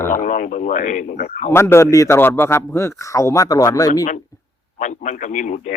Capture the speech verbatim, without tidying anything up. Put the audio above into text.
ลองลองเบิ่งว่าเอ้ยมันก็เข้า มันเดินดีตลอดบ่ครับเฮ้ยเข้ามาตลอดเลยมี มันมันมันก็มีหลุดแด